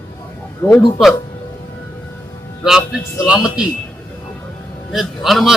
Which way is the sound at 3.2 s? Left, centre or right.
Centre.